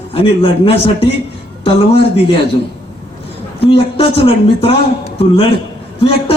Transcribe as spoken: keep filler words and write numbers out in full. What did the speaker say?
आणि लढण्यासाठी तलवार दिली अजून. तू एकटाच लढ मित्रा, तू लढ, तू एकटा.